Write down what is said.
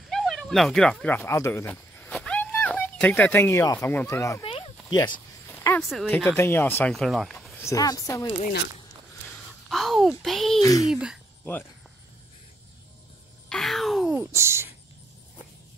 No, I don't. No, get off, get off. I'll do it with him. I'm not letting Take that thingy off. I'm going to put it on. Babe. Yes. Take Absolutely not. that thingy off so I can put it on. Sis. Absolutely not. Oh, babe. What? Ouch.